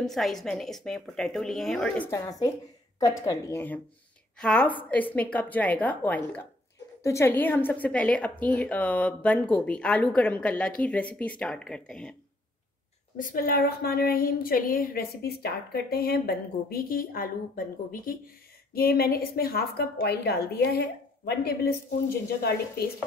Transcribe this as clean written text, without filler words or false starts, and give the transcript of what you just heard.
Size मैंने इसमें potato लिए हैं और इस तरह से कट कर लिए हैं। हाफ इसमें कप जाएगा ऑयल का। तो चलिए हम सबसे पहले अपनी बंद गोभी आलू गरम कल्ला की रेसिपी स्टार्ट करते हैं। बिस्मिल्लाहिर्रहमानिर्रहीम। चलिए रेसिपी स्टार्ट करते हैं बंद गोभी की, आलू बंद गोभी की। ये मैंने इसमें half cup oil डाल दिया है, 1 tablespoon ginger garlic paste।